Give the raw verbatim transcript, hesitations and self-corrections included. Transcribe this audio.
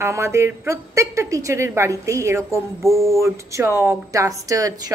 আমাদের প্রত্যেকটা টিচারের বাড়িতেই এরকম বোর্ড, চক, ডাস্টার।